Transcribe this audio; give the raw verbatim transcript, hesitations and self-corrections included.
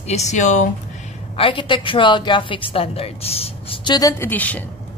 Is yung Architectural Graphic Standards, Student Edition.